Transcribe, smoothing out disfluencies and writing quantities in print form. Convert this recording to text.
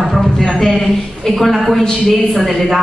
Proprio per Atene e con la coincidenza delle date.